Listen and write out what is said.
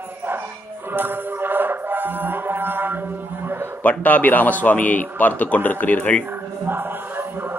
பட்டாபிராம சுவாமியை பார்த்து கொண்டிருக்கிறீர்கள்.